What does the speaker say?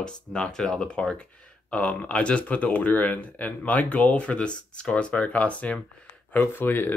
Knocked it out of the park. I just put the order in, and my goal for this Scarspire costume, hopefully,